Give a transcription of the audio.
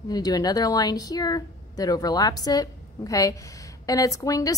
I'm going to do another line here that overlaps it, okay? And it's going to